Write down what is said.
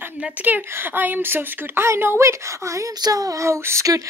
I'm not scared. I am so scared. I know it. I am so scared.